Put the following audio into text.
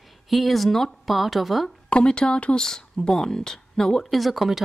He is not part of a comitatus bond. Now, what is a